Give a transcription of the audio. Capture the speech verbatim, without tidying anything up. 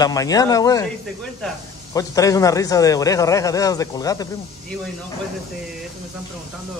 La mañana, güey. ¿Te diste cuenta? Oye, traes una risa de oreja a oreja, de esas de Colgate, primo. Sí, güey, no, pues este, eso me están preguntando.